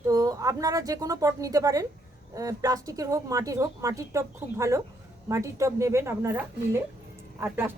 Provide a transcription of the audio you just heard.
তো আপনারা যে কোনো পট নিতে পারেন, প্লাস্টিকের হোক মাটির হোক। মাটির টব খুব ভালো, মাটির টব নেবেন আপনারা নিলে, আর প্লাস্টিক।